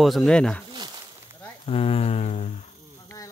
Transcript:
ສ່ຳເດ້ນະ.